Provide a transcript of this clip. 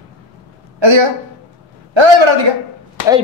এদিকে, এই বেটা এদিকে। এই।